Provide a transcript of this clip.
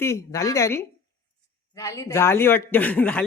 ती झाली तयारी? झाली. झाली वाटते, झाली.